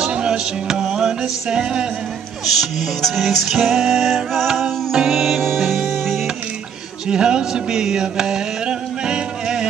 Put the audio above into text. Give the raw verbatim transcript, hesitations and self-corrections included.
She knows she understands. She takes care of me, baby. She helps you be a better man.